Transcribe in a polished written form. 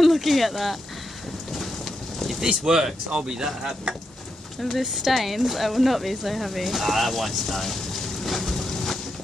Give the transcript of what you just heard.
Looking at that. If this works, I'll be that happy. If this stains, I will not be so happy. Ah, that won't stain.